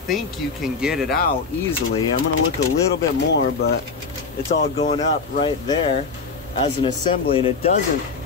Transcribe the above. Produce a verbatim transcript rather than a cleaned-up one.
Think you can get it out easily. I'm gonna look a little bit more, but it's all going up right there as an assembly, and it doesn't.